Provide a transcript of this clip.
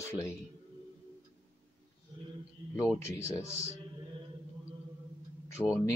Flee. Lord Jesus, draw near.